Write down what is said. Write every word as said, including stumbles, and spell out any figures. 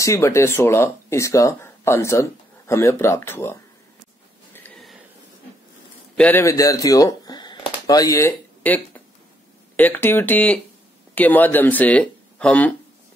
अस्सी बटे सोलह इसका आंसर हमें प्राप्त हुआ। प्यारे विद्यार्थियों, आइए एक एक्टिविटी के माध्यम से हम।